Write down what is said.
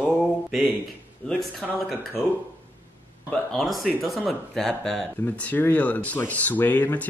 So big. It looks kind of like a coat, but honestly, it doesn't look that bad. The material is like suede material.